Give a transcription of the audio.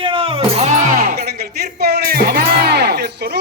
சங்கடங்கள் தீர்ப்பவனே.